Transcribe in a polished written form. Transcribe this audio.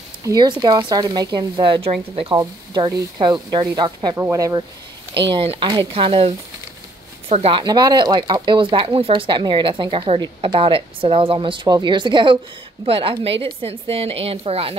Years ago, I started making the drink that they called Dirty Coke, Dirty Dr. Pepper, whatever, and I had kind of forgotten about it. Like, it was back when we first got married. I think I heard about it, so that was almost 12 years ago. But I've made it since then and forgotten.